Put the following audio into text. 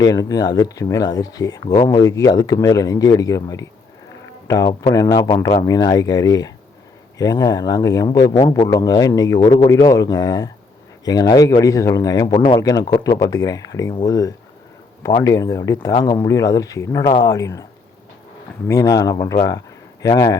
எனக்கு அதிர்ச்சி மேலே அதிர்ச்சி, கோமதிக்கு அதுக்கு மேலே நெஞ்சே அடிக்கிற மாதிரி. டப்புன்னு என்ன பண்ணுறான் மீனா ஆய்க்காரி, ஏங்க நாங்கள் 80 பவுன் போட்டோங்க, இன்றைக்கி 1 கோடி ரூபா வருங்க, எங்கள் நகைக்கு வடிசை சொல்லுங்கள், என் பொண்ணு வாழ்க்கையை நான் கோர்ட்டில் பார்த்துக்கிறேன் அப்படிங்கும்போது பாண்டியனுக்கு அப்படியே தாங்க முடியல அதிர்ச்சி, என்னடா அப்படின்னு. மீனா என்ன பண்ணுறா, ஏங்க.